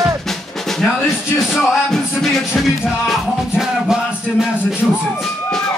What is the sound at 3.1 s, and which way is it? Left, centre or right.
Music, centre.